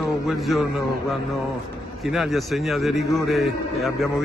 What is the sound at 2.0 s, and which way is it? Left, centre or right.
A man's voice, centre.